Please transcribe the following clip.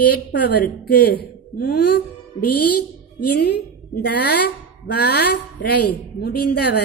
கேட்பவருக்கு. மு D இந் த வ ரை முடிந்தவரை.